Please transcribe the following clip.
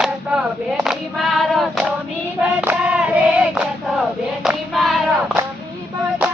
તો બેની મારો સ્વામી બજારે, તો બેની મારો સ્વામી.